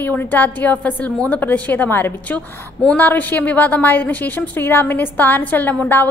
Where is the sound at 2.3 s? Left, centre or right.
Centre.